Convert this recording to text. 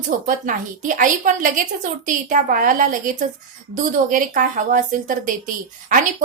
झोपत नाही. ती आई पण लगेचच उठती, त्या बाळाला लगेचच दूध वगैरे काय हवं असेल तर देते आणि.